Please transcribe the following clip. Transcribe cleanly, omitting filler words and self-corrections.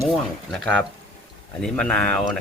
ม่วงนะครับ อันนี้มะนาว